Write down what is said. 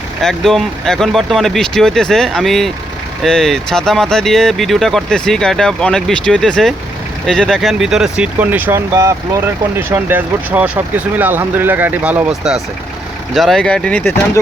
একদম এখন বর্তমানে বৃষ্টি হইতেছে, আমি এই ছাতা মাথায় দিয়ে ভিডিওটা করতেছি, গাড়িটা অনেক বৃষ্টি হইতেছে। এই যে দেখেন ভিতরে সিট কন্ডিশন বা ফ্লোরের কন্ডিশন, ড্যাশবোর্ড সহ সব কিছু মিলে আলহামদুলিল্লাহ গাড়িটি ভালো অবস্থায় আছে। যারা এই গাড়িটি নিতে চান।